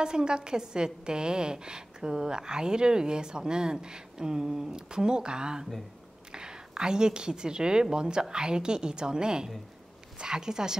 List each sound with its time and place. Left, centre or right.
0.0 s a woman's voice: centre